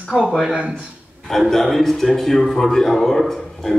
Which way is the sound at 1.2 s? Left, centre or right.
Centre.